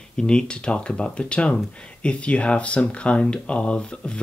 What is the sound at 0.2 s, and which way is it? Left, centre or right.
Speech, centre.